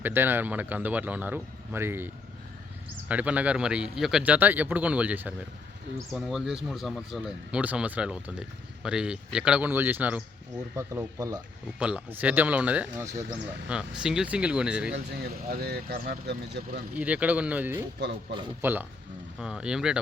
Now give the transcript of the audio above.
పెద్దయిన గారు మనకు అందుబాటులో ఉన్నారు. మరి నడిపన్న గారు, మరి ఈ యొక్క జత ఎప్పుడు కొనుగోలు చేశారు మీరు? ఇవి కొనుగోలు చేసి 3 సంవత్సరాలు అయింది. 3 సంవత్సరాలు అవుతుంది. మరి ఎక్కడ కొనుగోలు చేసినారు? ఊరు పక్కల ఉప్పల్ల. ఉప్పల్ల సేద్యంలో ఉన్నదే? సేద్యంలో. సింగిల్ సింగిల్ కొనేది? సింగిల్ సింగిల్, అదే కర్ణాటక మిర్జాపురం. ఇది ఎక్కడ కొన్నది? ఇది? ఉప్పల, ఉప్పల. ఉప్పల్ల. ఏం రేట్?